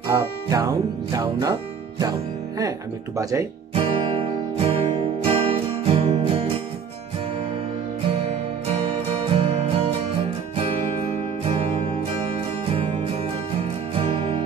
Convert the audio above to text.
Up down down up down. হ্যাঁ, আমি একটু বাজাই।